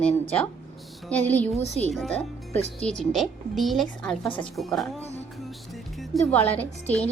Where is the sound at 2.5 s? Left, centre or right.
Right.